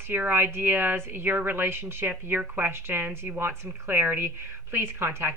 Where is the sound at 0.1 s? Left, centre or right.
Right.